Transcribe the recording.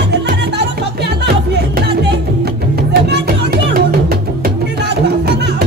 Ládé ta ló sọ pé Aláàfin èládé? Ṣèbá ní orí òròlù ìlàgbà fọlá.